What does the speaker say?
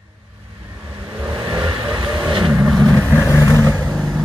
(no speech)